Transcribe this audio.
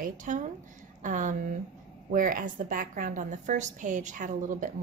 Tone, whereas the background on the first page had a little bit